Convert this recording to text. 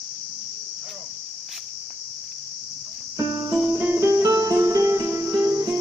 (no speech)